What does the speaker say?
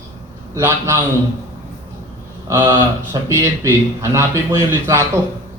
Lahat ng sa PNP, hanapin mo yung litrato.